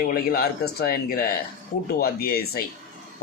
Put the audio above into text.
உலகில் ஆர்கெஸ்ட்ரா என்கிற கூட்டு வாத்திய இசை.